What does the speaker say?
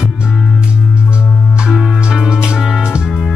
(no speech)